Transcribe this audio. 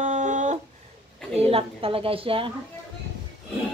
Ilak talaga siya.